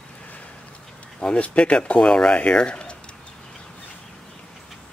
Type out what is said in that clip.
On this pickup coil right here.